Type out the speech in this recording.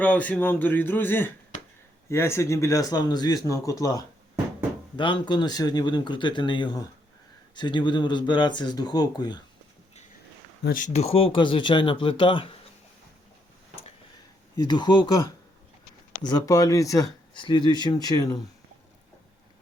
Всім вам, дорогі друзі. Я сьогодні біля славнозвісного котла Данко, але сьогодні будемо крутити не його. Сьогодні будемо розбиратися з духовкою. Значить, духовка, звичайна плита. І духовка запалюється слідуючим чином.